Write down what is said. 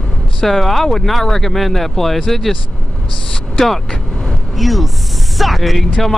So I would not recommend that place. It just stunk. You suck! You can tell my